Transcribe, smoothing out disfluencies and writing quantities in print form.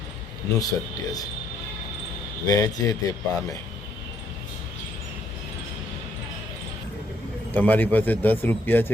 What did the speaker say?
નું સત્ય છે. વહેંચે તે પામે. તમારી પાસે 10 રૂપિયા છે.